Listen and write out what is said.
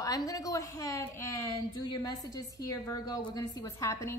I'm gonna go ahead and do your messages here, Virgo. We're gonna see what's happening.